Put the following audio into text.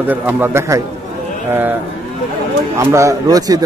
আমরা দেখাই। আমরা রয়েছি।